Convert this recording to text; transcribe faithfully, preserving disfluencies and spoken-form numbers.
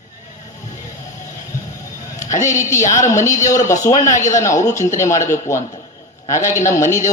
ಅದೇ ರೀತಿ ಯಾರ ಮನಿ ದೇವರು ಬಸವಣ್ಣ ಆಗಿದಾನ ಅವರು ಚಿಂತನೆ ಮಾಡಬೇಕು ಅಂತ. ಹಾಗಾಗಿ ನಮ್ಮ ಮನಿ ದೇವರು.